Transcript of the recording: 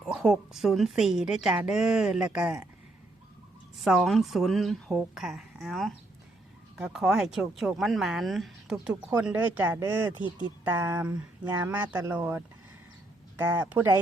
604ด้วยจ้าเด้อแล้วก็206ค่ะ เอา ก็ขอให้โชคโชคมันมันทุกๆคนเด้อจ้าเด้อที่ติดตามยามาตลอด กะผู้ใด